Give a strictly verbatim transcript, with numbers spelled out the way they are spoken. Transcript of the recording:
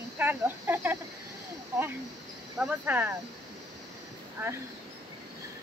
Jalo. Vamos a, a...